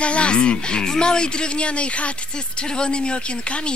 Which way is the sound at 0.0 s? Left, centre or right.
Left.